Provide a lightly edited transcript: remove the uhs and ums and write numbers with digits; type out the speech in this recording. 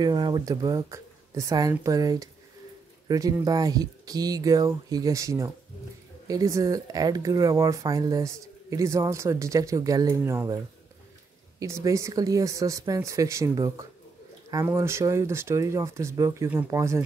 About the book, The Silent Parade, written by Keigo Higashino. It is an Edgar Award finalist. It is also a detective gallery novel. It's basically a suspense fiction book. I'm going to show you the story of this book. You can pause and